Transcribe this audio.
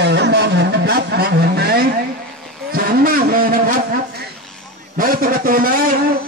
มองเห็นนะครับมองเห็นไหม สูงมากเลยนะครับ โดยปกติแล้ว